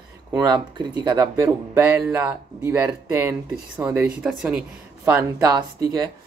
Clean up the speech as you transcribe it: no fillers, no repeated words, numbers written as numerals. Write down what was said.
Con una critica davvero bella, divertente, ci sono delle citazioni fantastiche.